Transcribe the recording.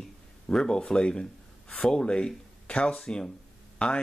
riboflavin, folate, calcium, iron.